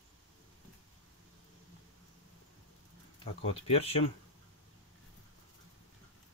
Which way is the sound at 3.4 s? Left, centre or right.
Centre.